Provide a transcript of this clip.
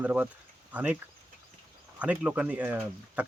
संदर्भात अनेक अनेक लोकांनी.